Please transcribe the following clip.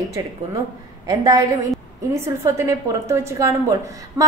ഏറ്റെടുക്കുന്നു. എന്തായാലും ഇനി സുൽഫത്തിനെ പുറത്തു വെച്ച് കാണുമ്പോൾ.